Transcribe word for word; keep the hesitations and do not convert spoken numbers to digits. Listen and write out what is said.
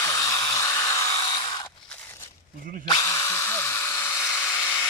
Ucunu kesmek var mı?